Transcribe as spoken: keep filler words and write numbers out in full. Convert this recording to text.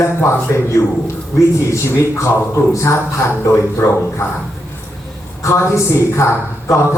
และความเป็นอยู่วิถีชีวิตของกลุ่มชาติพันธุ์โดยตรงค่ะ ข้อที่ สี่ ค่ะกองทัพ